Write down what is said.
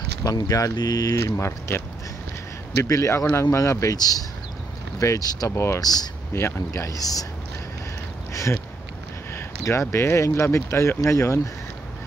Bangali Market. Bibili ako ng mga vegetables. Yan guys. Grabe, ang lamig tayo ngayon.